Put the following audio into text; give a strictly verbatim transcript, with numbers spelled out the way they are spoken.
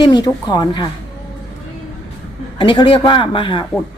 มีทุกขอนค่ะ อันนี้เขาเรียกว่ามหาอุด